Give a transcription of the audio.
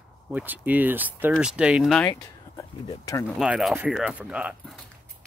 Which is Thursday night. I need to turn the light off here, I forgot.